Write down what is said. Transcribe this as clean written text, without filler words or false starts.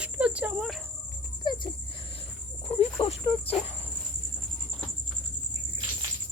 কষ্ট হচ্ছে আমার, ঠিক আছে, খুবই কষ্ট হচ্ছে।